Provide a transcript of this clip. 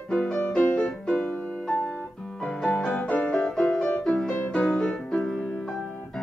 (no speech)